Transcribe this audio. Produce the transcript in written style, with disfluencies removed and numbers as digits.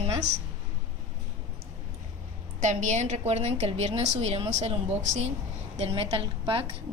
Más. También recuerden que el viernes subiremos el unboxing del Metal Pack.